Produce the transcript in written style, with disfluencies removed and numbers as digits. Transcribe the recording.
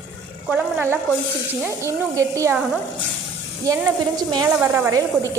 குழம்பு நல்லா கொதிச்சிருச்சுங்க. இன்னும் கெட்டியாகணும். எண்ணெய் பிரிஞ்சு மேலே வர்ற வரையில் கொதிக்க.